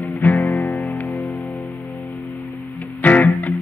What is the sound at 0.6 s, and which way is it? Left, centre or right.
Music, left.